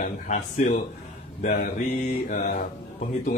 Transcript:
Hasil dari penghitungan.